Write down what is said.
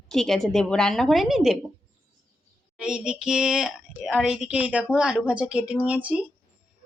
ঠিক আছে, দেবো, রান্না করে নি দেবো। এইদিকে এই দেখো আলু ভাজা কেটে নিয়েছি।